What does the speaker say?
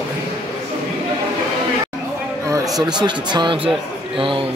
All right, so they switched the times up.